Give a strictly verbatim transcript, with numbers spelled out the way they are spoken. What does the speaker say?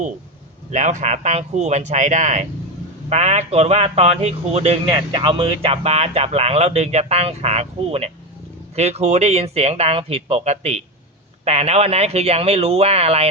แล้วขาตั้งคู่มันใช้ได้ ปรากฏว่าตอนที่ครูดึงเนี่ยจะเอามือจับบาร์จับหลังแล้วดึงจะตั้งขาคู่เนี่ย คือครูได้ยินเสียงดังผิดปกติ แต่ณวันนั้นคือยังไม่รู้ว่าอะไร。